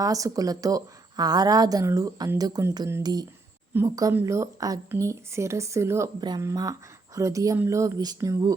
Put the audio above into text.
ఉపాసకులతో ఆరాధనలు అందుకుంటుంది. ముఖంలో అగ్ని, శిరస్సులో బ్రహ్మ, హృదయంలో విష్ణువు.